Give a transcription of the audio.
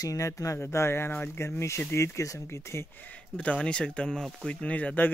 पसीना इतना ज़्यादा आया ना आज, गर्मी शदीद किस्म की थी, बता नहीं सकता मैं आपको, इतनी ज़्यादा।